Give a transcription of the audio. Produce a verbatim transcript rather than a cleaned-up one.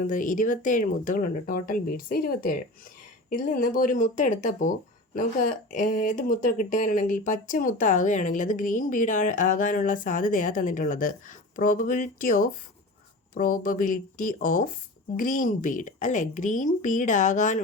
ഇരുപത്തേഴ് മുത്തുകളുണ്ട്. Total beads ഇരുപത്തേഴ്. ഇതിൽ നിന്ന് ഇപ്പോൾ ഒരു മുത്തെടുത്തപ്പോൾ നമുക്ക് ഏത് മുത്ത് കിട്ടുകയാണെങ്കിൽ, പച്ച മുത്താകുകയാണെങ്കിൽ അത് ഗ്രീൻ ബീഡ് ആകാനുള്ള സാധ്യതയാണ് തന്നിട്ടുള്ളത്. Probability of probability of green bead, അല്ലേ? ഗ്രീൻ ബീഡ് ആകാൻ.